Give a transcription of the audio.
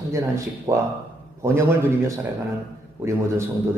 참된 안식과 번영을 누리며 살아가는 우리 모든 성도들.